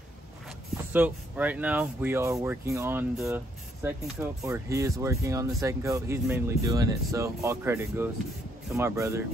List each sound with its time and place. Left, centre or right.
0.9 s speech: centre